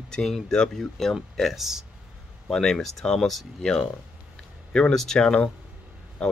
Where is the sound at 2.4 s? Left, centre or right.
Centre.